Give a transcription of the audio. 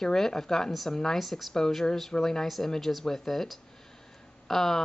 I've gotten some nice exposures, really nice images with it.